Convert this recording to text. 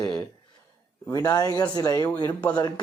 விநாயகர் சிலை இருப்பதற்கு.